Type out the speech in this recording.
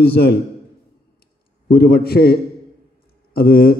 ചോദിച്ചാൽ ഒരു പക്ഷേ അത്.